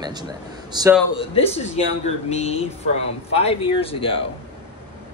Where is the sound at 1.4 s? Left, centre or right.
Centre.